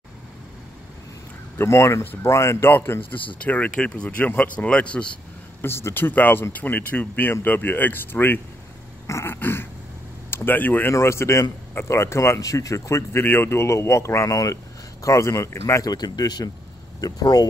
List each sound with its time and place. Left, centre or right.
1.6 s speech: left
3.4 s speech: centre
5.6 s speech: left
10.9 s speech: left
15.8 s speech: left